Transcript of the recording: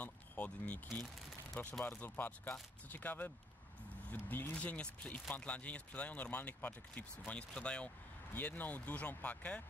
Chodniki. Proszę bardzo, paczka. Co ciekawe, w Dealzie i w Poundlandzie nie sprzedają normalnych paczek chipsów. Oni sprzedają jedną dużą pakę.